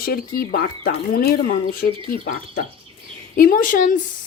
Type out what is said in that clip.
কি বার্তা, মনের মানুষের কি বার্তা? ইমোশনস।